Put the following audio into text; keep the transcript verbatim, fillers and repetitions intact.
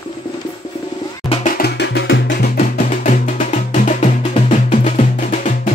(no speech)